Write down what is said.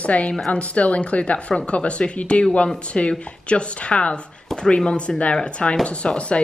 Same, and still include that front cover. So if you do want to just have 3 months in there at a time to sort of say